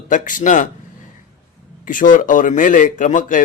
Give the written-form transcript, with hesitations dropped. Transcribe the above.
ತಕ್ಷಣ ಕಿಶೋರ್ ಅವರ ಮೇಲೆ ಕ್ರಮ.